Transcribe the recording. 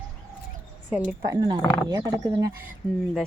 செழிப்பாக இன்னும் நிறைய கிடக்குதுங்க. இந்த.